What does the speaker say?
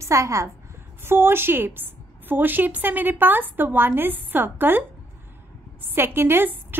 I have? Four shapes. Four shapes है मेरे पास. The one is circle, second is